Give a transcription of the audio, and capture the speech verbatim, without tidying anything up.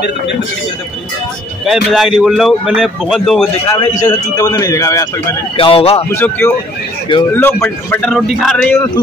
कहीं मजाक नहीं बोल रहा हूँ, मैंने बहुत लोगों को देखा, मैंने इसे चूते बंदे नहीं देखा आज तक मैंने। क्या होगा? पूछो क्यों? क्यों? लोग बटर रोटी खा रहे हो।